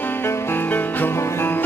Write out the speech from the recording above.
Going.